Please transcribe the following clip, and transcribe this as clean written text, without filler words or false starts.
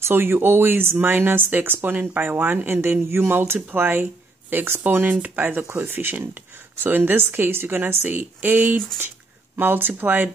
So you always minus the exponent by 1 and then you multiply the exponent by the coefficient. So in this case, you're going to say 8 multiplied